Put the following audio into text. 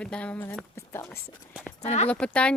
Віддаємо, мене питалися. У мене було питання.